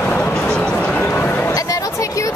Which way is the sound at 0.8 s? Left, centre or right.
Left.